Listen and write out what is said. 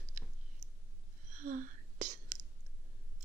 That.